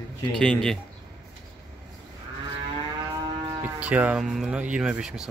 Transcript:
Keyingi. 2,5 million 25 ming so'm.